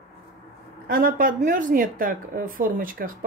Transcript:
Она подмерзнет так в формочках.